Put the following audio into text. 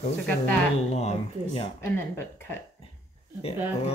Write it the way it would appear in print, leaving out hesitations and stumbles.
So we've got that. A little long. Like this. Yeah. And then but cut. Yeah.